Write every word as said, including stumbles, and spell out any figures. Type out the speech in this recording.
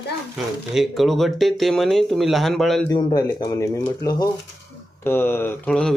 हं, हे कडूगट्टे ते म्हणे तुम्ही लहान बाळाला देऊन राहिले का म्हणे. मी म्हटलं हो. तर थोडंसं.